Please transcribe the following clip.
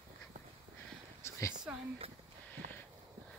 Sun.